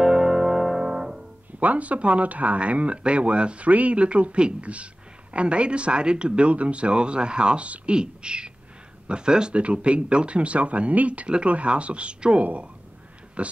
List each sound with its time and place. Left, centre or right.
0.0 s music: centre
0.8 s piano: centre
1.6 s speech: right
9.6 s speech: right
11.2 s speech: right